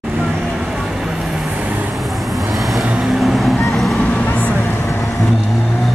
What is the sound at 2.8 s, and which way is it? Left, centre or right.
Vehicle, centre.